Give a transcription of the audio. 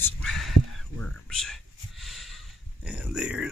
Worms. And there's